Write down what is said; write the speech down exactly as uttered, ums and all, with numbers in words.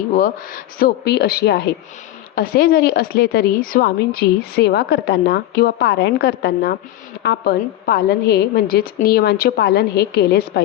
व सोपी अशी आहे. असे जरी असले तरी स्वामींची सेवा करताना किंवा पारायण करताना आपण पालन हे म्हणजेच नियमांचे पालन हे केलेच पाहिजे.